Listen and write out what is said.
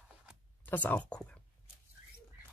Das ist auch cool.